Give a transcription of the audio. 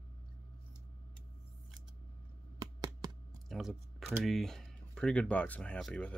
That was a pretty good box. I'm happy with it.